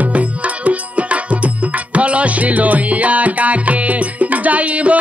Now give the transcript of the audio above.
কলসি লইয়া কাকে যাইব।